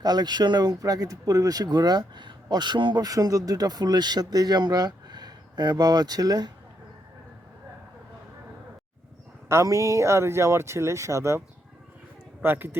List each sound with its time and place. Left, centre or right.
0.0 s speech: right
9.5 s speech: right
12.4 s speech: right